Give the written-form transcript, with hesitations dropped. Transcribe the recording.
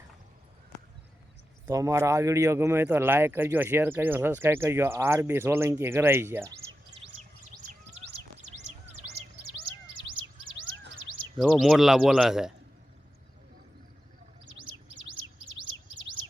તો અમારો આ વિડીયો ગમે તો લાઈક કરજો, શેર કરજો, સબસ્ક્રાઈબ કરજો. RB Solanki ગરાઈ ગયા. જો મોરલા બોલે છે.